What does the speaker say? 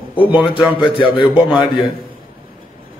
Wobɔ me trumpet a mebɔ m'adeɛ.